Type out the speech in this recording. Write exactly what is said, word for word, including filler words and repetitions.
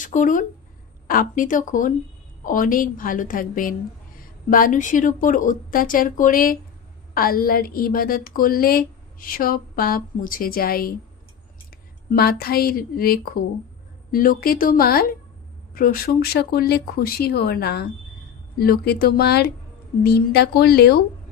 করুন, আপনি তখন অনেক ভালো থাকবেন। মানুষের উপর অত্যাচার করে আল্লাহর ইবাদত করলে সব পাপ মুছে যায়। মাথায় রেখো, লোকে তোমার প্রশংসা করলে খুশি হও না, লোকে তোমার নিন্দা করলেও।